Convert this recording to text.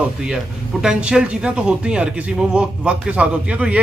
होती है। पोटेंशियल चीज़ें तो होती हैं हर किसी में, वो वक्त के साथ होती हैं। तो ये।